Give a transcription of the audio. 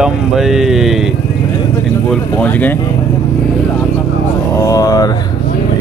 हम भाई हिंगोल पहुंच गए और।